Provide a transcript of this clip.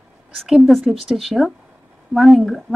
Skip the slip stitch here. One